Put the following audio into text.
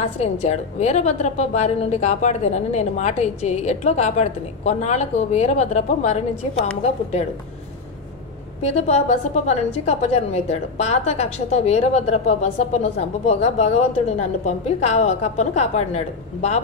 ఆశ్రయించాడు. వీరభద్రప్ప బారి నుండి కాపాడదేనని నేను మాట ఇచ్చి ఎట్లో కాపాడుతుని. కొన్నాళ్లకు వీరభద్రప్ప మరణించి పాముగా పుట్టాడు. పిదప బసప్ప మరణించి కప్ప జన్మెత్తాడు. పాత కక్షతో వీరభద్రప్ప బసప్పను చంపబోగా భగవంతుడు నన్ను పంపి కప్పను కాపాడినాడు. బాబా.